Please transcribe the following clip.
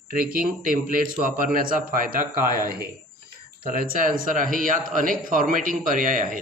Trekking templates वापरण्याचा फायदा काय आहे? तर याचा आन्सर आहे, यात अनेक फॉर्मॅटिंग पर्याय आहेत.